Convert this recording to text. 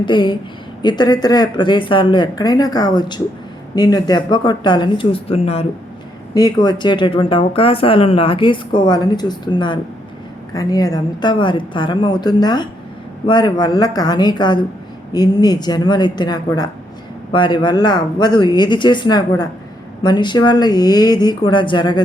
ఇతరితర ప్రదేశాల్లో ఎక్కడైనా కావచ్చు, నిన్ను దెబ్బ కొట్టాలని చూస్తున్నారు. నీకు వచ్చేటటువంటి అవకాశాలను లాగేసుకోవాలని చూస్తున్నారు. కానీ అదంతా వారి తరం అవుతుందా? వారి వల్ల కానే కాదు. ఎన్ని జన్మలెత్తినా కూడా వారి వల్ల అవ్వదు. ఏది చేసినా కూడా మనిషి వల్ల ఏది కూడా జరగదు.